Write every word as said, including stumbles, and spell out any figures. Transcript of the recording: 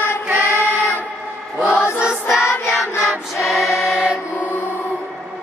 Pozostawiam na brzegu.